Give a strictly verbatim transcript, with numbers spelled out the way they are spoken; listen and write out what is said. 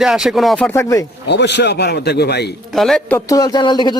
আসে কোনো অফার থাকবে? অবশ্যই অফার আমার থাকবে ভাই। তাহলে তথ্যজাল চ্যানেল দেখে।